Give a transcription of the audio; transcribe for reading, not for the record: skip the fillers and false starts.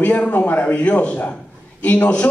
Gobierno maravillosa. Y nosotros.